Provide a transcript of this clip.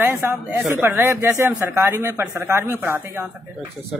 रहे हैं साहब, ऐसे ही पढ़ रहे हैं जैसे हम सरकारी में पढ़ाते जहाँ तक है। अच्छा।